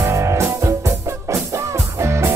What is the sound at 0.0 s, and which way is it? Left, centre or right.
Music, right.